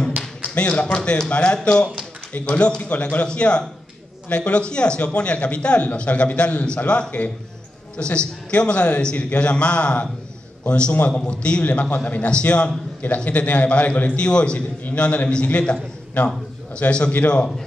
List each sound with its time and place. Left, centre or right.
0.6 s a man's voice: left
11.6 s a man's voice: left